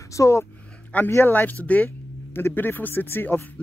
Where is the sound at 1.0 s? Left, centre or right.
Left.